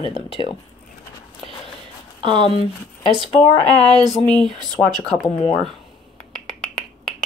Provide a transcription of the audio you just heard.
Them to. As far as, let me swatch a couple more.